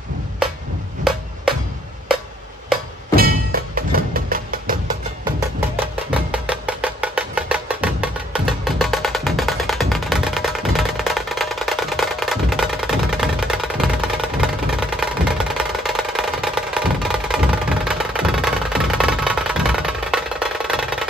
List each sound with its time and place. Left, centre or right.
0.4 s a sound: centre
3.2 s music: right
6.0 s music: centre